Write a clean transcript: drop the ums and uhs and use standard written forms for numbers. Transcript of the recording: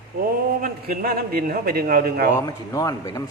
โอ้ มันขึ้นมานำดิน เฮาไปดึงเอา ดึงเอา บ่ มันสินอนไปนำ